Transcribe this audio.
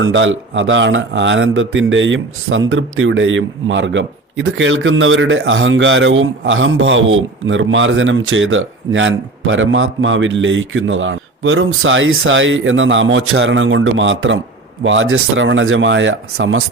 കൊണ്ടാൽ അതാണ് ആനന്ദത്തിന്റെയും സംതൃപ്തിയുടെയും മാർഗം. ഇത് കേൾക്കുന്നവരുടെ അഹങ്കാരവും അഹംഭാവവും നിർമാർജനം ചെയ്ത് ഞാൻ പരമാത്മാവിൽ ലയിക്കുന്നതാണ്. വെറും സായി സായി എന്ന നാമോച്ചാരണം കൊണ്ട് മാത്രം വാചശ്രവണജമായ സമസ്ത